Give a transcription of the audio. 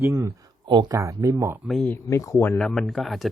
ยิ่งโอกาสไม่เหมาะไม่ควรแล้วมันก็อาจจะ